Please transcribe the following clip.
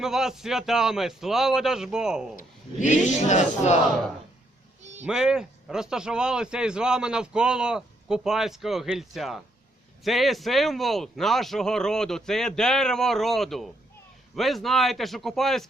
Вас святами! Слава Дажбогу! Вічна слава! Ми розташувалися із вами навколо Купальського гільця. Це є символ нашого роду, це є дерево роду. Ви знаєте, що Купальське